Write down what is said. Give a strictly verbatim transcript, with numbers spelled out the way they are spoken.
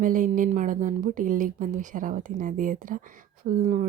ಆಮೇಲೆ ಇನ್ನೇನು ಮಾಡೋದು ಅಂದ್ಬಿಟ್ಟು ಇಲ್ಲಿಗೆ ಬಂದ್ವಿ ಶರಾವತಿ ನದಿ ಹತ್ರ. ಫುಲ್ ನೋಡಿ.